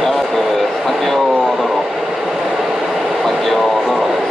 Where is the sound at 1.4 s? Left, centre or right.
Centre.